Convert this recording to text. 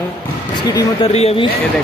इसकी टीम उतर रही है अभी।